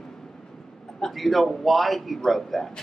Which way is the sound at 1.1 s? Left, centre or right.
Centre.